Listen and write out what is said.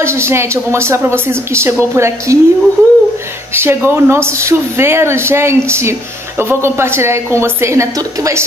Hoje, gente, eu vou mostrar pra vocês o que chegou por aqui. Uhul! Chegou o nosso chuveiro, gente. Eu vou compartilhar aí com vocês, né, tudo que vai